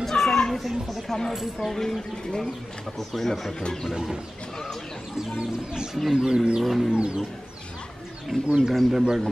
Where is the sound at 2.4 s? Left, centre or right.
Centre.